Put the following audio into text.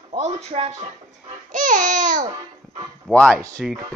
All the trash out. Ew. Why? So you could